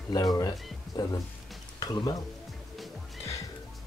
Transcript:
Lower it and then pull them out.